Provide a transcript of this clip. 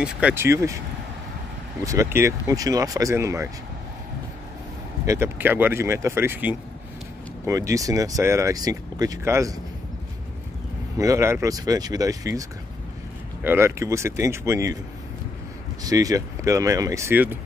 Significativas, você vai querer continuar fazendo mais. E até porque agora de manhã tá fresquinho. Como eu disse, né? Sair às 5 e pouca de casa. O melhor horário para você fazer atividade física é o horário que você tem disponível. Seja pela manhã mais cedo.